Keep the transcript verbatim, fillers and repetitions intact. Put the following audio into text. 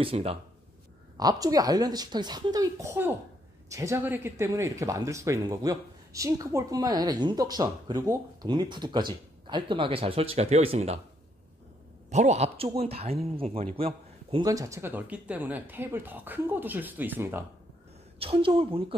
있습니다. 앞쪽에 아일랜드 식탁이 상당히 커요. 제작을 했기 때문에 이렇게 만들 수가 있는 거고요. 싱크 볼뿐만 아니라 인덕션 그리고 독립후드까지 깔끔하게 잘 설치가 되어 있습니다. 바로 앞쪽은 다이닝 공간이고요. 공간 자체가 넓기 때문에 테이블 더 큰 거 두실 수도 있습니다. 천정을 보니까